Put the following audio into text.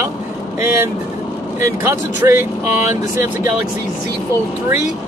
And concentrate on the Samsung Galaxy Z Fold 3.